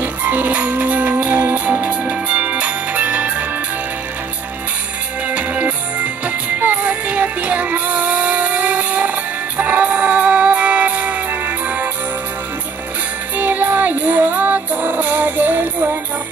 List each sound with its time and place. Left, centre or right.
0.0 s music: right
5.3 s music: right
13.4 s music: right